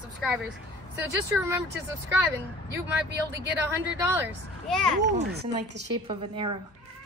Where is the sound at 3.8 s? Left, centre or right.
Centre.